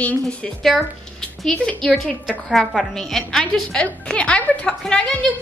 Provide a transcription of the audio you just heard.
Being his sister, he just irritates the crap out of me, and I just, can I get a new